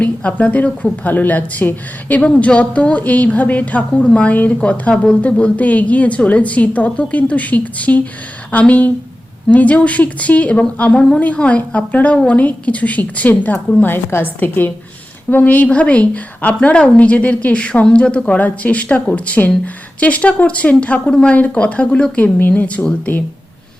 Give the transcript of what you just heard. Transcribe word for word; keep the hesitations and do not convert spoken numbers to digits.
আপনাদেরও খুব ভালো লাগছে। এবং যত এইভাবে ঠাকুর মায়ের কথা বলতে বলতে এগিয়ে চলেছি, তত কিন্তু শিখছি, আমি নিজেও শিখছি এবং আমার মনে হয় আপনারাও অনেক কিছু শিখছেন ঠাকুর মায়ের কাছ থেকে। এবং এইভাবেই আপনারাও নিজেদেরকে সংযত করার চেষ্টা করছেন, চেষ্টা করছেন ঠাকুর মায়ের কথাগুলোকে মেনে চলতে।